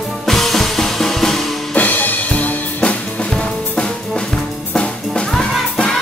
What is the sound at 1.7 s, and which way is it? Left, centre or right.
Music, left.